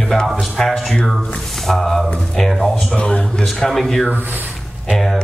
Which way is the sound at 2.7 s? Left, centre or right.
Centre.